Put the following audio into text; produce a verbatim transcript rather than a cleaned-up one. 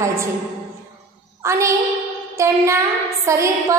છે અને તેમના શરીર પર.